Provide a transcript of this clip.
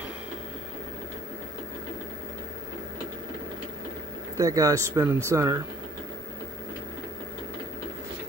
That guy's spinning center.